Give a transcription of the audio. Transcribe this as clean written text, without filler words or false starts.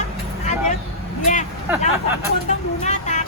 อ่ะเดี๋ยวเนี่ยเราสองคนต้องดูหน้าตา